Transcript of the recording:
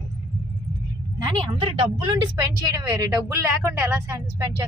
నాని, అందరూ డబ్బులుండి స్పెండ్ చేయడం వేరే, డబ్బులు లేకుండా ఎలా స్పెండ్ చేస్తారు?